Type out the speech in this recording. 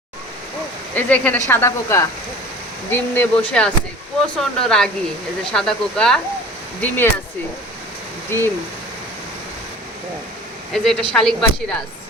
এই যে এখানে সাদা পোকা ডিম নিয়ে বসে আছে, প্রচন্ড রাগী। এই যে সাদা পোকা ডিমে আছে, ডিম। এই যে এটা শালিক বাসি রাজ।